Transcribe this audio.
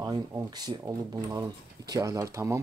Ayın 12'si olub bunların 2 ayları tamam.